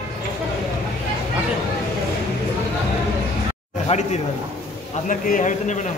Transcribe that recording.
হাঁড়িতে আপনাকে এই হাঁড়িতে নেবেন?